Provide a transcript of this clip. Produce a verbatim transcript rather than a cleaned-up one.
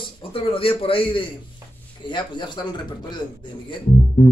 Otra melodía por ahí de que ya, pues ya está en el repertorio de, de Miguel.